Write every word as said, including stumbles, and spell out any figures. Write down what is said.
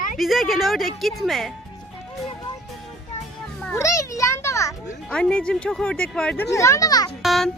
Bize gel ördek, gitme. Burada yılan da var. Anneciğim çok ördek var değil mi? Yılan da var.